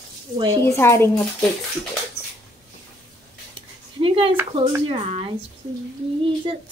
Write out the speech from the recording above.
Wait. She's hiding a big secret. Can you guys close your eyes, please?